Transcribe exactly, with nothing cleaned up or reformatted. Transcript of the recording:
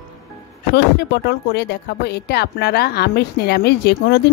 সর্ষে পটল করে দেখাবো। এটা আপনারা আমিষ নিরামিষ যে কোনো দিন।